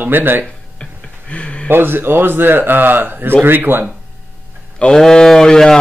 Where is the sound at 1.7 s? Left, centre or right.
Right.